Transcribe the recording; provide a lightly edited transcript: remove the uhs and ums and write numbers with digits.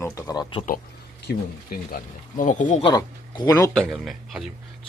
おったから、ちょっと気分転換にね。まあまあ、ここから、ここにおったんやけどね、はじめ。